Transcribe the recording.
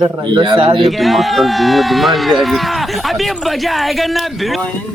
ఇవాళ నైట్ మొత్తం దుమ్ము దుమ్ము చేయాలి.